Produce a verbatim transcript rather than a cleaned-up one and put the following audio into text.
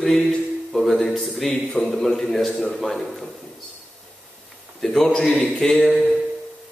Greed or whether it's greed from the multinational mining companies. They don't really care.